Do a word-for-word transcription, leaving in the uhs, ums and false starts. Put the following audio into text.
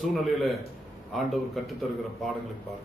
சூழ்நிலையில ஆண்டவர் கற்றுத்தருகிற பாடங்களை பார்க்க.